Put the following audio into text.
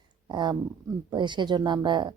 সেজন্য আমরা।